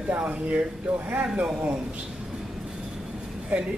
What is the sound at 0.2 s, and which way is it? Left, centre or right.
A man's voice, right.